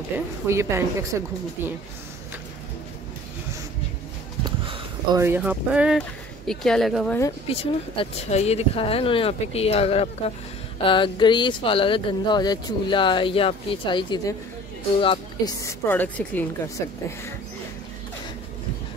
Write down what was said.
होते हैं वो ये पहन के अक्सर घूमती हैं। और यहाँ पर ये क्या लगा हुआ है पीछे ना, अच्छा ये दिखाया है उन्होंने यहाँ पे कि अगर आपका ग्रीस वाला गंदा हो जाए चूल्हा या आपकी सारी चीज़ें, तो आप इस प्रोडक्ट से क्लीन कर सकते हैं।